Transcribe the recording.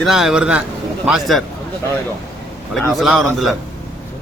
இவர் தான் மாஸ்டர். வலைக்கும் சலாம் வரமத்துல்லாஹ்.